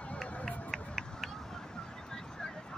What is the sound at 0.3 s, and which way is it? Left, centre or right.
Run, left.